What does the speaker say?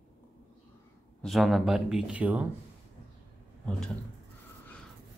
Зона барбекю. Вот она.